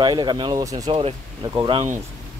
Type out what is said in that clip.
Ahí le cambiaron los dos sensores, le cobran.